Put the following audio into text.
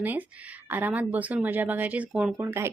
नाहीस. आरामात बसून मजा बघायची, कोण कोण काय.